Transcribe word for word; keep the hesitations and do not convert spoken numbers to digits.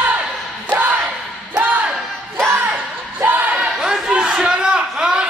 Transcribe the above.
Why don't you shut up, huh?